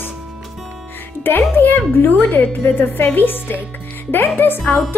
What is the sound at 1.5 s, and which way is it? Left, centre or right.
A woman's voice, left.